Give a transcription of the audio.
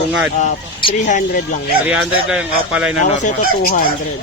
Bungad. 300 lang yan. 300 lang yung opaline na normal. Tapos ito 200.